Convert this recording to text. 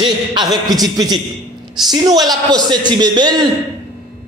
Avèk pitit pitit. Si nou wè l ap poste ti bebe l.